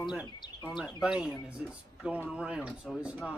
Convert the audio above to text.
On that band as it's going around, so it's not.